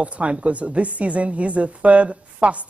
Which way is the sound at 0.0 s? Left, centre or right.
Right.